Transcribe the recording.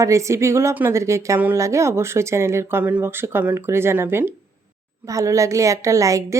আর রেসিপিগুলো আপনাদেরকে কেমন লাগে অবশ্যই চ্যানেলের কমেন্ট বক্সে কমেন্ট করে জানাবেন। ভালো লাগলে একটা লাইক দিয়ে।